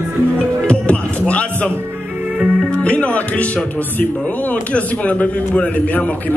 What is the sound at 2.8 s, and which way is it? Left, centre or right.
Music, left.